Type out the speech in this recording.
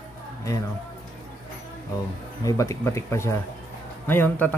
Ayan oh. Oh, may batik-batik pa siya. Ngayon,